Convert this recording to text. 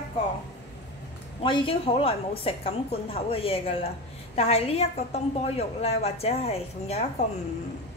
個我已經好耐冇食咁罐頭嘅嘢㗎啦，但係呢一個東坡肉呢，或者係仲有一個唔。